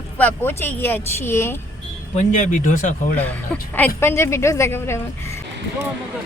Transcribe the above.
પહોંચી ગયા છીએ. પંજાબી ઢોસા ખવડાવવાના છે. આજ પંજાબી ઢોસા ખવડાવવાના.